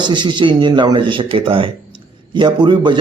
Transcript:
सीसीचे engine लावण्याची शक्यता आहे. यापूर्वी बजाज.